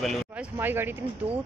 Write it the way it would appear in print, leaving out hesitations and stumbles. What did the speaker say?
Guys हमारी गाड़ी इतनी दूर।